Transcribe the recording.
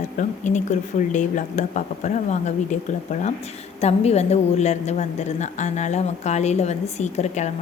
இருக்கிறோம். இன்றைக்கி ஒரு full day vlog தான் பார்க்க போகிறோம். வாங்க வீடியோக்குள்ளே போகலாம். தம்பி வந்து ஊர்லேருந்து வந்திருந்தான். அதனால் அவன் காலையில் வந்து சீக்கிரம் கிளம்பணும்.